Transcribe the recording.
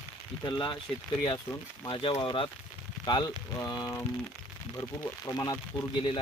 इथला शेतकरी असून माझ्या वावरात काल भरपूर प्रमाणात पूर गेलेला.